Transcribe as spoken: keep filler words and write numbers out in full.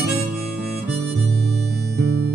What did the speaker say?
(no speech)